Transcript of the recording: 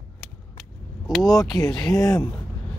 Look at him.